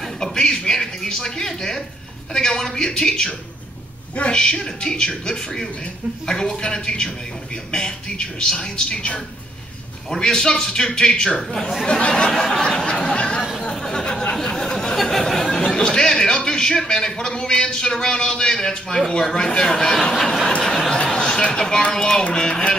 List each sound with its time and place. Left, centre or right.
0.2 s a sound: centre
2.3 s a man's voice: centre
4.4 s a man's voice: centre
10.1 s a man's voice: centre
12.4 s a sound: centre
15.6 s a man's voice: centre
20.6 s a sound: centre
21.9 s a man's voice: centre
22.2 s speech: left